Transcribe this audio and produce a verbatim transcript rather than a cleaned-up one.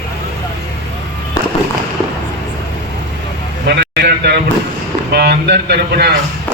మన తరపున, మా అందరి తరపున.